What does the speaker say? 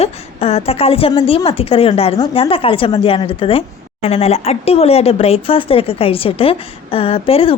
തക്കാളി ചമ്മന്തിയും മത്തിക്കറിയും ഉണ്ടായിരുന്നു. ഞാൻ തക്കാളി ചമ്മന്തിയാണ് എടുത്തത്. അങ്ങനെ നല്ല അടിപൊളിയായിട്ട് ബ്രേക്ക്ഫാസ്റ്റൊക്കെ കഴിച്ചിട്ട് പെര.